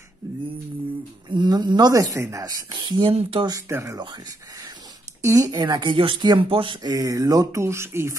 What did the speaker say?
No decenas, cientos de relojes. Y en aquellos tiempos, Lotus y